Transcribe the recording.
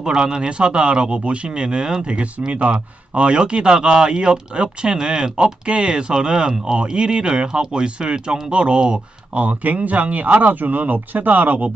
하는 회사다라고 보시면 되겠습니다. 여기다가 이 업체는 업계에서는 1위를 하고 있을 정도로 굉장히 알아주는 업체다라고.